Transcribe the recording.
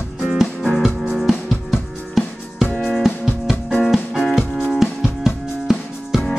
(no speech)